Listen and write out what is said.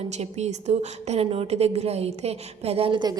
అని చెప్పి ఇస్తూ తన నోటి దగ్గర అయితే పెదాల దగ్గర.